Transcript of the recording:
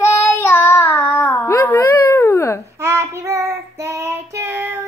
Woohoo! Happy birthday to